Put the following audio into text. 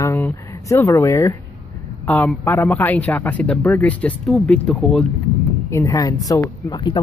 Silverware para makain siya kasi the burger is just too big to hold in hand. So, makita.